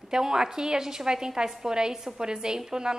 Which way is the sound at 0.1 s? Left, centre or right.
Right.